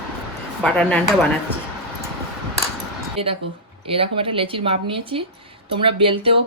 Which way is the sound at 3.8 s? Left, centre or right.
Centre.